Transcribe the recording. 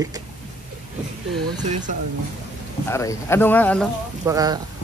Oo, ang saya sa ano. Aray. Ano nga, ano? Baka.